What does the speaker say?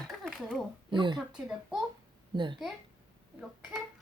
끝났어요. 이렇게 합체됐고 네. 이렇게 이렇게.